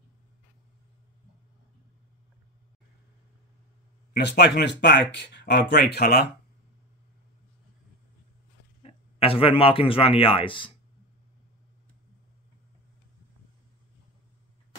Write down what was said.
And the spikes on his back are grey colour. Has red markings around the eyes.